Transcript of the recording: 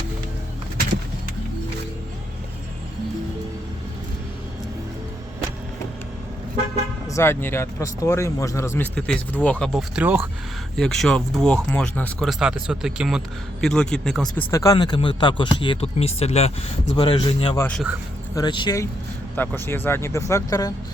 Задній ряд просторий, можна розміститись вдвох або втрьох. Якщо вдвох, можна скористатися таким от підлокітником з підстаканниками. Також є тут місце для збереження ваших речей. Також є задні дефлектори.